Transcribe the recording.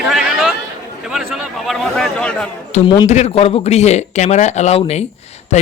হয়ে গেল, এবারে চলো বাবার মাথায় জল ঢালবো। তো মন্দিরের গর্ভগৃহে ক্যামেরা অ্যালাউ নেই, তাই।